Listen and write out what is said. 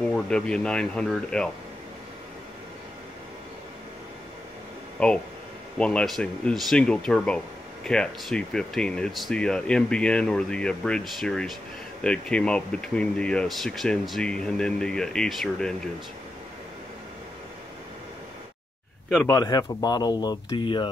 4W900L. Oh, one last thing. This is single turbo Cat C15. It's the MBN or the bridge series that came out between the 6NZ and then the ACERT engines. Got about a half a bottle of the